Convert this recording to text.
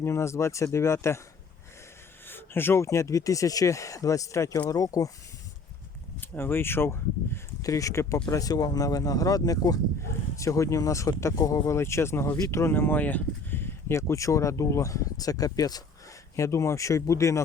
У нас 29 жовтня 2023 року. Вийшов, трішки попрацював на винограднику. Сьогодні у нас хоч такого величезного вітру немає, як учора дуло. Це капець. Я думав, що й будинок.